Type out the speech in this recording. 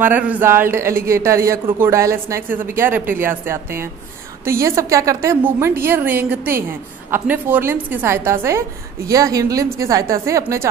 हमारा रिजाल्ड, एलिगेटर या crocodile, snacks, ये सभी क्या है, रेप्टिलिया से आते हैं। तो ये सब क्या करते हैं, मूवमेंट, ये रेंगते हैं अपने फोर लिम्स की सहायता से या हिंड लिम्स की सहायता से, अपने।